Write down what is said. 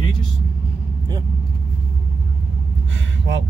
Gauges? Yeah. Well,